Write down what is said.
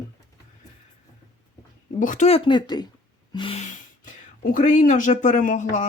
Бо хто, як не ти? Україна вже перемогла.